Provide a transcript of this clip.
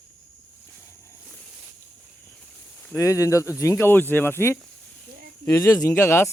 এই যে ঝিঙ্কা হইছে মাসি, এই যে ঝিঙ্কা গাছ।